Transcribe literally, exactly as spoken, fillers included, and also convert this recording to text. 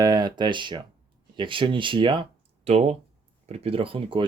Те, що якщо нічия, то при підрахунку.